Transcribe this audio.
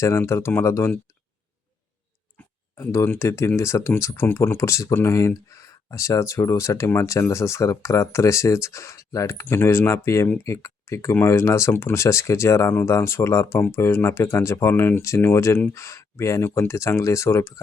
त्यानंतर तुम्हाला 2 ते 3 दिवसात तुमचं पूर्ण प्रोसेस पूर्ण होईल. अशाच व्हिडिओसाठी माझ्या चॅनलला सबस्क्राईब करा. तसेच लाडकी बहीण योजना, PM पीक विमा योजना, संपूर्ण शासकीय GR अनुदान, सोलार पंप योजना, पिकांच्या फवारणीचे नियोजन, बियाणे कोणते चांगले, सर्व पिकां.